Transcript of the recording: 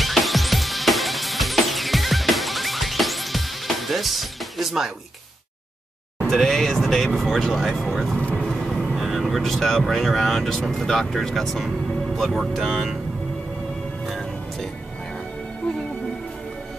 This is my week. Today is the day before July 4th, and we're just out running around, just went to the doctor's, got some blood work done, and see, my arm.